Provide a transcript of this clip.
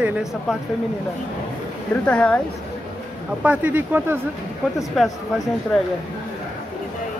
Essa parte feminina? R$ 30. A partir de quantas peças tu faz a entrega?